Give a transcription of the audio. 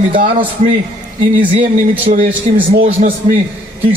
Danostmi in izjemnimi človeškimi zmožnostmi, ki jih.